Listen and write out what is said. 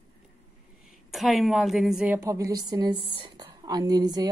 Kayınvalidenize yapabilirsiniz, annenize.